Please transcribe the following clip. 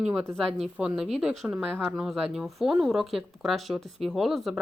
Змінювати задній фон на відео, якщо немає гарного заднього фону, урок, як покращувати свій голос.